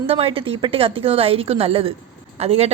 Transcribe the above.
സ്വന്തമായിട്ട് തീപ്പെട്ടി കത്തിക്കുന്നതായിരിക്കും നല്ലത്. അത് കേട്ട.